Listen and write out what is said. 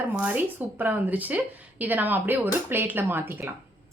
மாறி சூப்பராக வந்துருச்சு. இதை நம்ம அப்படியே ஒரு பிளேட்டில் மாற்றிக்கலாம்.